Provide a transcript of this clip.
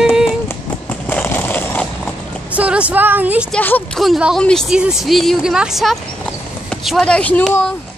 So, das war nicht der Hauptgrund, warum ich dieses Video gemacht habe. Ich wollte euch nur